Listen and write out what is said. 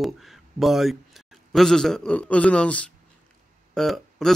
by resonance.